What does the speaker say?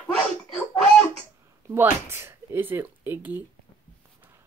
Wait, wait. What is it, Iggy?